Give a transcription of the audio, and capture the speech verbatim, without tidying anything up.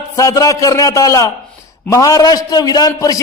साजरा करण्यात आला. महाराष्ट्र विधान परिषद.